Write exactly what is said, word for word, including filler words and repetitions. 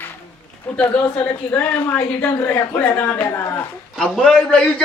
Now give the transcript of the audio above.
कुठं गवसलं की गय मा ही डंगर ह्या खुल्या दांब्याला. आ, मग.